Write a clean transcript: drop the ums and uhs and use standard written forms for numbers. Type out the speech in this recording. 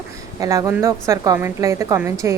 ఎలాగుందో ఒకసారి కామెంట్లో అయితే కామెంట్ చేయండి.